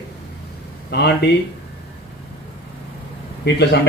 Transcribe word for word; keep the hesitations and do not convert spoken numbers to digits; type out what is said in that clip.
தாண்டி வீட்டில் சண்டை.